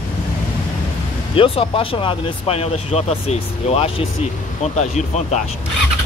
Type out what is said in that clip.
Eu sou apaixonado nesse painel da XJ6. Eu acho esse contagiro fantástico.